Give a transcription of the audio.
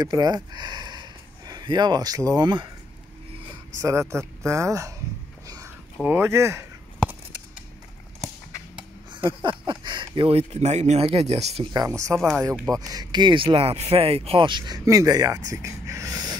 Javaslom szeretettel, hogy jó, itt mi megegyeztünk ám a szabályokba, kéz, láb, fej, has, minden játszik.